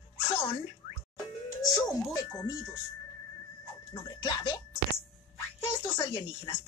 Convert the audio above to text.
Son Zumbo de comidos. Nombre clave. Estos alienígenas.